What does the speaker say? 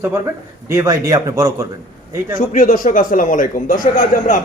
পারবেন, day by day আপনি বড় করবেন। এইটা। সুপ্রিয় দর্শক, আসসালামু আলাইকুম। দর্শক, আজ আমরা